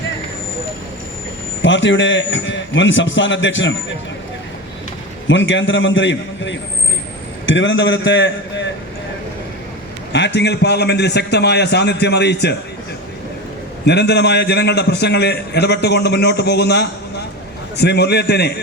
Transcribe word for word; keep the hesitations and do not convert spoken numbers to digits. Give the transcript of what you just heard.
പാർട്ടിയുടെ മുൻ സംസ്ഥാന അധ്യക്ഷനും മുൻ കേന്ദ്രമന്ത്രിയും തിരുവനന്തപുരത്തെ ആറ്റിങ്ങൽ പാർലമെന്റിൽ ശക്തമായ സാന്നിധ്യം അറിയിച്ച് നിരന്തരമായ ജനങ്ങളുടെ പ്രശ്നങ്ങളിൽ ഇടപെട്ടുകൊണ്ട് മുന്നോട്ട് പോകുന്ന ശ്രീ മുരളിയേട്ടനെ.